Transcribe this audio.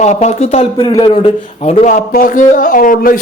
വാപ്പാക്ക് താല്പര്യമില്ല അവരോട്. അതുകൊണ്ട് വാപ്പാക്ക് അവളോടുള്ള.